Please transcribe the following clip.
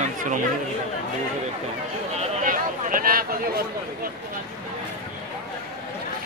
शिरोमणि। दूर से देखते हैं।